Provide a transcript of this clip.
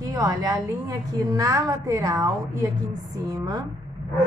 Aqui, olha, a linha aqui na lateral e aqui em cima.